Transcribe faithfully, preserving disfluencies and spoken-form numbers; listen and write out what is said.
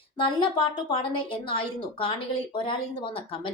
നല്ല പാട്ടു പാടണേ എന്നായിരുന്നു കാണികളിൽ ഒരാളിൽ നിന്ന് വന്ന കമന്റ്.